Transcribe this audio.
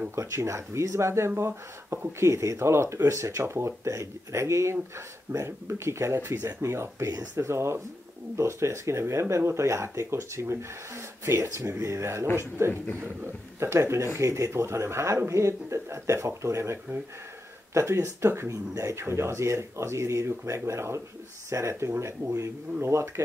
Csinált Wiesbadenba, akkor 2 hét alatt összecsapott egy regényt, mert ki kellett fizetni a pénzt. Ez a Dosztojevszkij nevű ember volt a Játékos című fércművével. Na most, tehát lehet, hogy nem 2 hét volt, hanem 3 hét, de de facto remek mű. Tehát, hogy ez tök mindegy, hogy azért írjuk meg, mert a szeretőnknek új lovat kell.